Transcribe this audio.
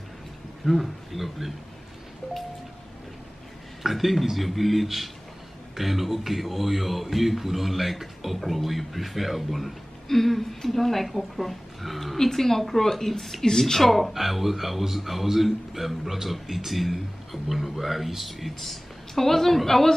Ah, lovely. I think it's your village kind of okay, or you people don't like okra, but you prefer ogbono. I don't like okra. Eating okra, it's chore. I wasn't brought up eating ogbono, but I used to eat. I wasn't.